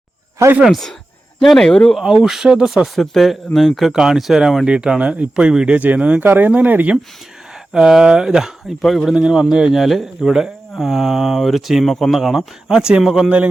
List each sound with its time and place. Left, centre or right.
0.4 s speech: right
1.4 s speech: centre
2.0 s speech: centre
3.9 s speech: centre; by 6.8 s right
7.7 s speech: centre
8.8 s speech: centre
9.1 s speech: centre
9.7 s speech: centre
12.2 s speech: centre
13.2 s speech: right